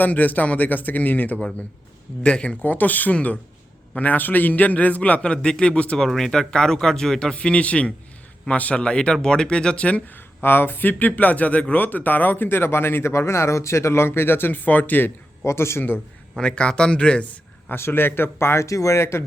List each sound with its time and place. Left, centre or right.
0.0 s speech: left
2.2 s speech: left
2.6 s speech: left
5.3 s speech: centre
6.0 s speech: centre; by 10.2 s left
10.2 s speech: left
15.4 s a man's voice: left
16.4 s speech: centre
17.7 s a man's voice: left